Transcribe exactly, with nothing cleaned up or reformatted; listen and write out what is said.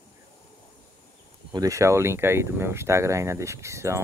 Vou deixar o link aí do meu Instagram aí na descrição.